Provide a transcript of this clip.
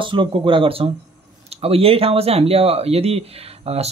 स्लोपको कुरा गर्छौँ। अब यही ठाउँमा चाहिँ हामीले यदि।